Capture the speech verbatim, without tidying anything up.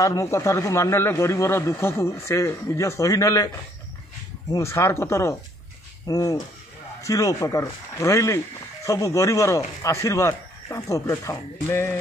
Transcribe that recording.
Sir ମୋ କଥାଟାକୁ ମାନିନେଲେ, ଗରିବର ଦୁଃଖକୁ ସେ ନିଜେ ସହି ନେଲେ। ମୁଁ ସାର୍ କତର ମୁଁ ଚିର ଉପକାର ରହିଲି। ସବୁ ଗରିବର ଆଶୀର୍ବାଦ ତାଙ୍କ ଉପରେ ଥାଉ। ଆମେ।